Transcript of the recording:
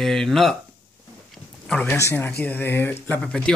Nada, os lo voy a enseñar aquí desde la perspectiva.